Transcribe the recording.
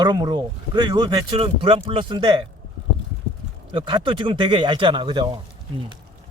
여러모로. 그리고 요 배추는 불안 플러스인데 갓도 지금 되게 얇잖아, 그죠?